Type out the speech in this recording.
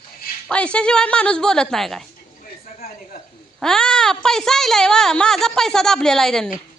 पैशाशिवाय माणूस बोलत नाही काय? हा, पैसा आलाय वा, माझा पैसा दाबलेला आहे त्यांनी.